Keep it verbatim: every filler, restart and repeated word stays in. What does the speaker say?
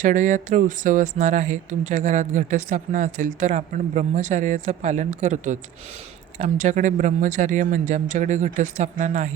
षडयात्र उत्सव असणार आहे. तुमच्या घरात घटस्थापना असेल तर आपण ब्रह्मचर्याचं पालन करतोच. आमच्याकडे ब्रह्मचर्य म्हणजे आमच्याकडे घटस्थापना नाही.